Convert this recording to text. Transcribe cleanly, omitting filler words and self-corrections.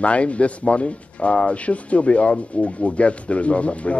9 this morning. Should still be on. We'll get the results and bring